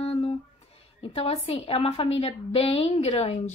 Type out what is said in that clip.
Então, assim, é uma família bem grande.